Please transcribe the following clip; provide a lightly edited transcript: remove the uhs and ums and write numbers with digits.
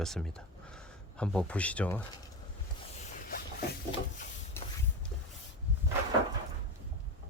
였습니다. 한번 보시죠.